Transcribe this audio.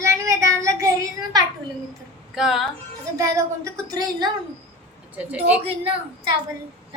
आणि वेदांतला घरीच पाठवलं मी तर. का? असं बॅग कोणतं कुत्रं येईल ना म्हणून. अच्छा. डॉग येईल ना, चावल.